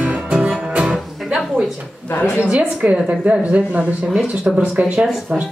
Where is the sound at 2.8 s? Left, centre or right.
Right.